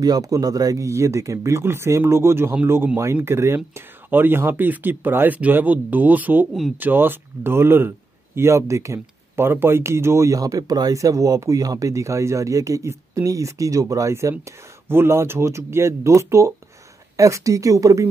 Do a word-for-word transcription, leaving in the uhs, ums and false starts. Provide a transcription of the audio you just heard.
भी आपको नजर आएगी। ये देखें, बिल्कुल सेम लोगो जो हम लोग माइन कर रहे हैं और यहाँ पे इसकी प्राइस जो है वो दो सौ उनचास डॉलर, ये आप देखें पर पाई की जो यहाँ पे प्राइस है वो आपको यहाँ पे दिखाई जा रही है कि इतनी इसकी जो प्राइस है वो लॉन्च हो चुकी है। दोस्तों एक्स टी के ऊपर भी।